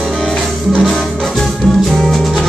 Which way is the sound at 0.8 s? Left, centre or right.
Centre.